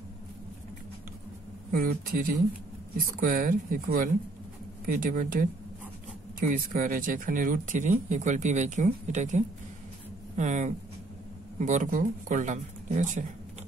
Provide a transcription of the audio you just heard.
Root three square equal P divided Q square. এই যে এখানে root three equal P by Q, এটাকে বর্গ করলাম, ঠিক আছে।